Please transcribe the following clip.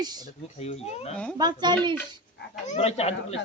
তুমি খাইও ইয়ে না। বাচ্চা ইলিশ। বলাইছে।